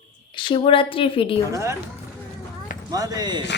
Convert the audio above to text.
শিবরাত্রির ভিডিও। মহাদেব।